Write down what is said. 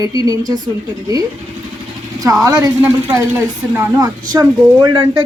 18 inches ఉంటుంది. చాలా reasonable ప్రైస్లో ఇస్తున్నాను. అచ్చం గోల్డ్ అంటే.